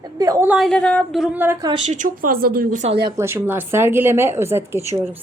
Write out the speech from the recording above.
Bir olaylara, durumlara karşı çok fazla duygusal yaklaşımlar sergileme, özet geçiyorum.